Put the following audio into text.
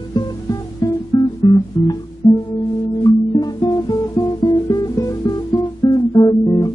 (no speech)